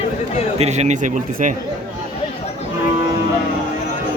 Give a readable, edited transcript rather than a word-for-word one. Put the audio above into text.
30-এর নিচে বলতেছে।